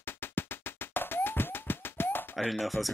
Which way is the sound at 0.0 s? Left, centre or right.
Left.